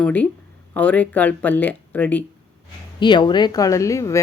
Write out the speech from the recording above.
ನೋಡಿ, ಅವರೆಕಾಳು ಪಲ್ಯ ರೆಡಿ. ಈ ಅವರೆಕಾಳಲ್ಲಿ.